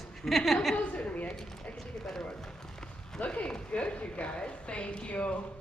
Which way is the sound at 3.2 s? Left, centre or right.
Left.